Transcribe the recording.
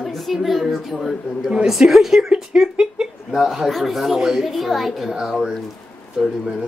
See what I was doing. You want to see what you were doing? Not hyperventilate for an hour and 30 minutes.